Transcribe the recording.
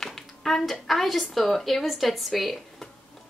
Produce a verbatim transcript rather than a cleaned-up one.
And I just thought it was dead sweet.